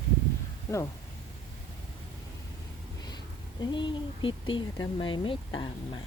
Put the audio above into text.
No. เอ้ยพี่เตี้ยทำไมไม่ตามมา